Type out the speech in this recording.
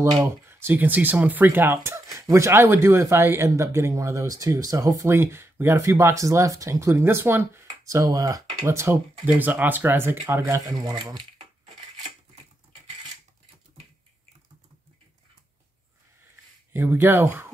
Below so you can see someone freak out, which I would do if I ended up getting one of those too. So hopefully we got a few boxes left, including this one. So let's hope there's an Oscar Isaac autograph in one of them. Here we go.